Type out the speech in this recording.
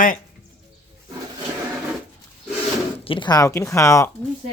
กินข้าว กินข้าว